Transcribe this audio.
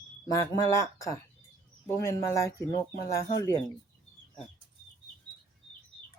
หมากมะระค่ะ บ่แม่นมะระขี้นก มะระเฮาเลี้ยงค่ะ